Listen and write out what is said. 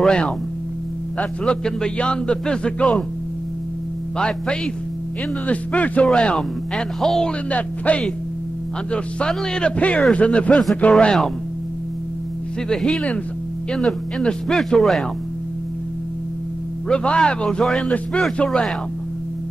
Realm. That's looking beyond the physical by faith into the spiritual realm and holding that faith until suddenly it appears in the physical realm. You see, the healing's in the spiritual realm. Revivals are in the spiritual realm.